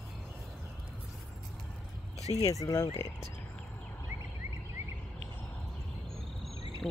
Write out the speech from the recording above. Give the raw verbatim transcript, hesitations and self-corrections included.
She is loaded.